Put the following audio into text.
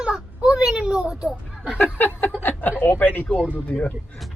O benim yoğurdu. O beni yordu diyor.